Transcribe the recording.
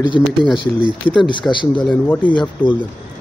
कमिटीची meeting आशिल्ली, कितें discussion जालें आनी what you have told them?